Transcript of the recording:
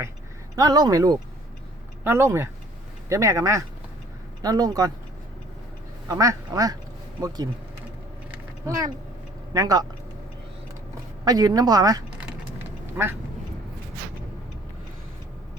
นอนลงไหมลูก นอนลงไหม เดี๋ยวแม่กลับมา นอนลงก่อน เอามา เอามาบ่กิน น้ นั่งเกาะ มายืนน้ำพอมา มา